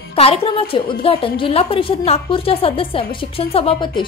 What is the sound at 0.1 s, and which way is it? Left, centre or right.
A woman's voice, left.